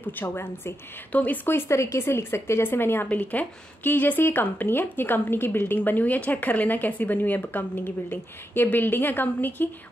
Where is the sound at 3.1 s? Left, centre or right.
Left.